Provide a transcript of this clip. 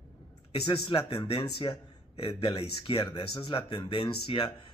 Esa es la tendencia de la izquierda, esa es la tendencia.